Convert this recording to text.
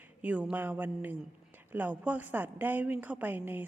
อยู่มาวันหนึ่ง เหล่าพวกสัตว์ได้วิ่งเข้าไปใน